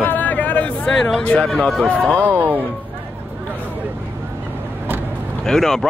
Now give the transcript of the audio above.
I gotta say, don't Trapping out the phone. Man, we done brought.